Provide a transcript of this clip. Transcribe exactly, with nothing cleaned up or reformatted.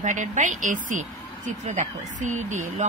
Divided by AC. চিত্র দেখো, CD.